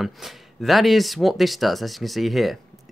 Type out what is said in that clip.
That is what this does, as you can see here.